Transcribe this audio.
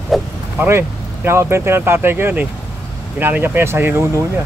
Pare, pinapabenta ng tatay ko yun eh. Pinana niya pa yan sa ninuno niya.